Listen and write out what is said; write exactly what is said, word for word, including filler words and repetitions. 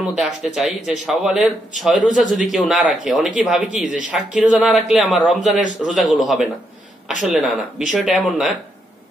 মধ্যে আসতে চাই যে শাওয়ালের ছয় রোজা যদি কেউ না রাখে, অনেকেই ভাবে কি যে সাক্ষী রোজা না রাখলে আমার রমজানের রোজাগুলো হবে না। আসলে না না, বিষয়টা এমন না।